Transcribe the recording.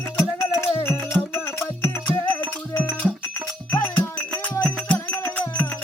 தொடங்கலையே லவ்வ பத்தி பேசுதே. 16 வயது தொடங்கலையே.